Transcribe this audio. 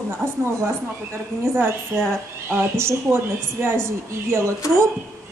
Основа основ — это организация пешеходных связей и велотроп.